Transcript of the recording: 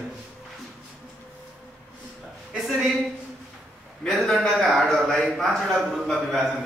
यसरी मेरुदण्डका हाडहरूलाई पाँचवटा ग्रुपमा विभाजन।